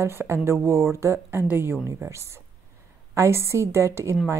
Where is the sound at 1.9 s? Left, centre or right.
Right.